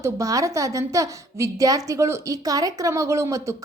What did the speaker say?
ಭಾರತಾದ್ಯಂತ ವಿದ್ಯಾರ್ಥಿಗಳು ಈ ಕಾರ್ಯಕ್ರಮಗಳು ಮತ್ತು.